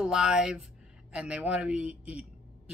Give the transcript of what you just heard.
Alive and they want to be eaten.